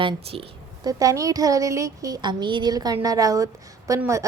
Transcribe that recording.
तर त्यांनीही ठरवलेली की आम्ही रील काढणार आहोत, पण.